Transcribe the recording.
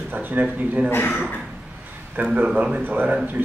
Tatínek nikdy neudělal. Ten byl velmi tolerantní.